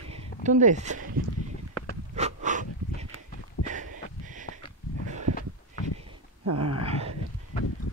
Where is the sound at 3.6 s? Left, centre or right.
Left.